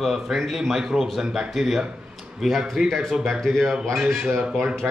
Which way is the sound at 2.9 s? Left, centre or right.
Centre.